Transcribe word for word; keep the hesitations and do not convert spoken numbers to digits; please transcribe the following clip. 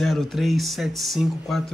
zero três sete cinco quatro.